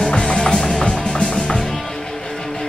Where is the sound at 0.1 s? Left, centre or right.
Left.